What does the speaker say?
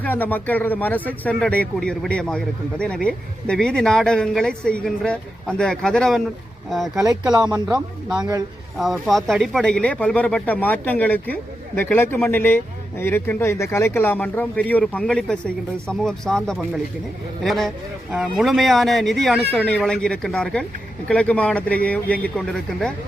அந்த மக்களது மனசை சென்றடையக்கூடிய ஒரு விடயமாக இருக்கின்றது. எனவே இந்த வீதி நாடகங்களை செய்கின்ற அந்த கதிரவன் கலைக்கலாமன்றம் நாங்கள் பார்த்த அடிப்படையிலே பல்வேறுபட்ட மாற்றங்களுக்கு இந்த கிழக்கு மண்ணிலே இருக்கின்ற இந்த கலைக்கலாமன்றம் பெரிய ஒரு பங்களிப்பை செய்கின்றது, சமூகம் சார்ந்த பங்களிப்பினை. முழுமையான நிதி அனுசரணை வழங்கி இருக்கின்றார்கள் கிழக்கு மாகாணத்திலே இயங்கிக் கொண்டிருக்கின்ற.